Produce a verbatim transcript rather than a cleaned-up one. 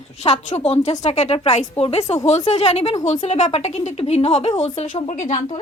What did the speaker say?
সাতশো পঞ্চাশ টাকা এটার প্রাইস পড়বে। সো হোলসেল জানিবেন, হোলসেলের ব্যাপারটা কিন্তু একটু ভিন্ন হবে। হোলসেলের সম্পর্কে জানতে হলে।